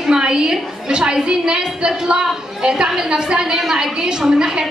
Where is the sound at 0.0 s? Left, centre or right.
Centre.